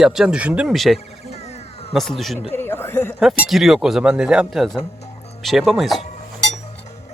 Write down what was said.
Yapacaksın, düşündün mü bir şey? Nasıl düşündün? Fikir yok. Ha, fikir yok, o zaman ne yapacaksın? Bir şey yapamayız.